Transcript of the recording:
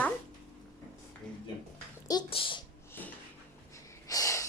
Ben gidiyorum. İlk.